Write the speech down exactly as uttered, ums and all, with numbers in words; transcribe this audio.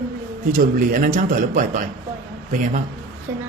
ที่ชลบุรีอันนั้นช่างต่อยหรือปล่อยต่อย ปล่อยครับ เป็นไงบ้าง ชนะ